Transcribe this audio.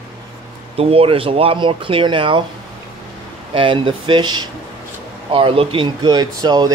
The water is a lot more clear now, and the fish are looking good. So